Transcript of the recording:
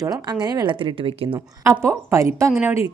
അങ്ങനെ വെള്ളത്തിലിട്ട് വെക്കുന്നു. അപ്പോൾ പരിപ്പ് അങ്ങനെ അവിടെ.